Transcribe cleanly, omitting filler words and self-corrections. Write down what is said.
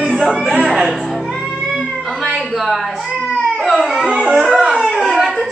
Elizabeth. Oh my gosh. Oh, you want to